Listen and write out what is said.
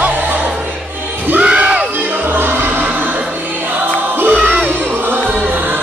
You are the only.